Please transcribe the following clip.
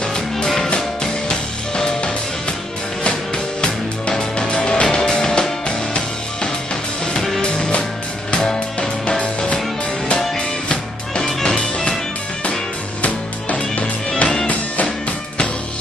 (no speech)